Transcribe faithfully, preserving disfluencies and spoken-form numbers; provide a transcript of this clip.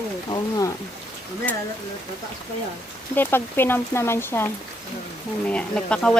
Oo nga. Mamaya, tataas pa yan. Hindi, pag pinump naman siya. Mamaya, nagpakawala.